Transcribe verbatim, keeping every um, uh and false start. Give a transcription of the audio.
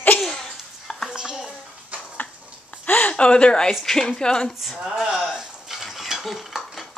Oh, they're ice cream cones. Ah.